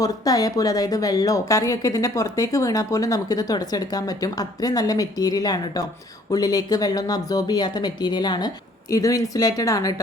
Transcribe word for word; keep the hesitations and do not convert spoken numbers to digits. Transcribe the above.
പുറത്തായാൽ പോലും, അതായത് വെള്ളമോ കറിയൊക്കെ ഇതിന്റെ പുറത്തേക്ക് വീണാൽ പോലും നമുക്കിത് തുടച്ചെടുക്കാൻ പറ്റും. അത്രയും നല്ല മെറ്റീരിയലാണ് കേട്ടോ. ഉള്ളിലേക്ക് വെള്ളമൊന്നും അബ്സോർബ് ചെയ്യാത്ത മെറ്റീരിയലാണ്. ഇതും ഇൻസുലേറ്റഡ് ആണ് കേട്ടോ.